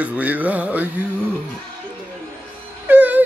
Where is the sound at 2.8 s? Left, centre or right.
Right.